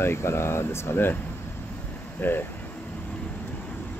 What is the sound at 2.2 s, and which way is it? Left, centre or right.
Speech, left.